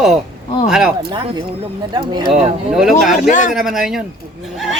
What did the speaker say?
Oh. Ano? Wala, nihulog na daw. Oh, hinulog na. Hulog na. Arbila na naman ngayon yun.